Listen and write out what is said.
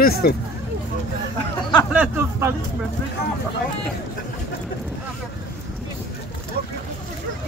Turystów. Ale dostaliśmy.